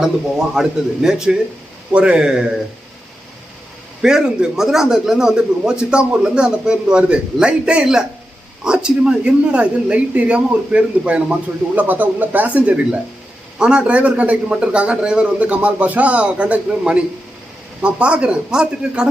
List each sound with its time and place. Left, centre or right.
0.0 s speech: centre
4.0 s speech: centre